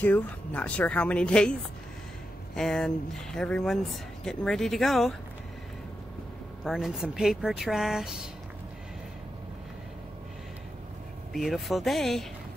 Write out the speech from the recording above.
Two, not sure how many days, and everyone's getting ready to go. Burning some paper trash. Beautiful day.